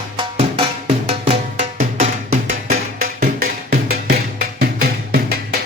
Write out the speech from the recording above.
(no speech)